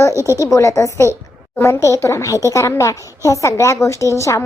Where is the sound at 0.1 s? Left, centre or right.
Right.